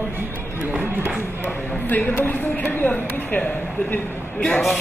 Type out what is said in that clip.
这个东西都肯定要是给钱，这给。